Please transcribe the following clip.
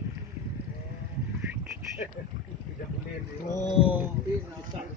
Oh.